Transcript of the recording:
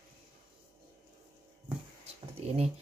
Seperti ini.